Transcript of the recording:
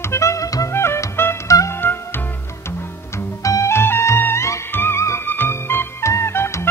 (no speech)